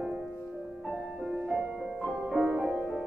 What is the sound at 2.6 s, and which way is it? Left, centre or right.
Music, centre.